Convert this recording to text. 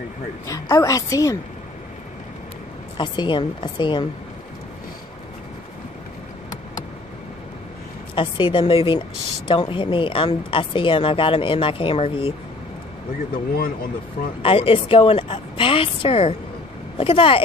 Oh, I see him. I see him. I see him. I see them moving. Shh, don't hit me. I see him. I've got him in my camera view. Look at the one on the front. It's going up faster. Look at that.